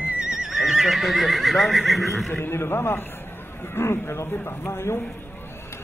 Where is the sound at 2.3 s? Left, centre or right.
Left.